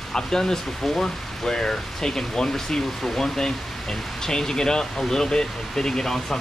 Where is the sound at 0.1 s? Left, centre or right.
Centre.